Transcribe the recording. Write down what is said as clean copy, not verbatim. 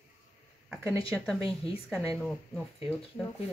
A canetinha também risca, né, no feltro, tranquilo.